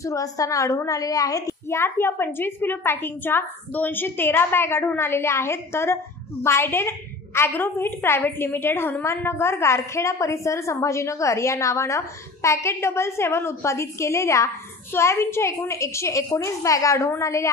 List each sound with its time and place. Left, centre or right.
0.0 s a woman's voice: left